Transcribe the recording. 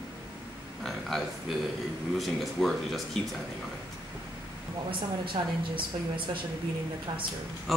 And as the erosion gets worse, it just keeps adding on it. What were some of the challenges for you, especially being in the classroom?